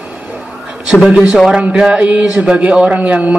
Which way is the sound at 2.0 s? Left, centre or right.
Right.